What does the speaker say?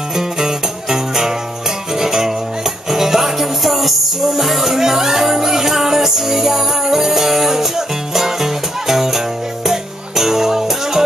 Back and forth so many man behind a cigarette.